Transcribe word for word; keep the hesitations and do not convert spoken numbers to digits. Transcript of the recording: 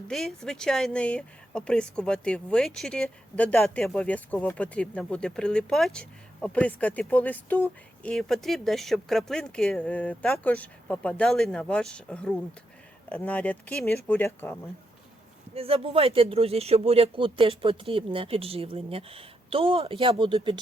Води звичайної, оприскувати ввечері, додати обов'язково потрібно буде прилипач, оприскати по листу, і потрібно, щоб краплинки також попадали на ваш ґрунт, на рядки між буряками. Не забувайте, друзі, що буряку теж потрібне підживлення. То я буду підживлювати.